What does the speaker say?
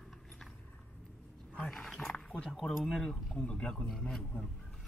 はい、こうちゃん、これ埋めるよ。今度逆に埋める、埋める。